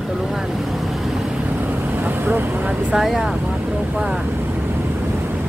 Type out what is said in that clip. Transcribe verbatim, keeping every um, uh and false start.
Tulungan. Approve mga Bisaya, mga tropa.